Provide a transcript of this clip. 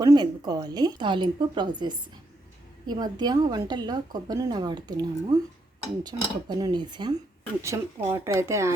మెదుపుకోవాలి. తాలింపు ప్రాసెస్. ఈ మధ్య వంటల్లో కొబ్బరి నూనె వాడుతున్నాము. కొంచెం కొబ్బరి నూనె వేసాం. కొంచెం వాటర్ అయితే.